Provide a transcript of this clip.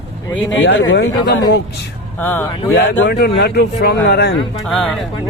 वही नहीं। We are going to the moksha. हाँ। We are going to not to from Narayan. हाँ।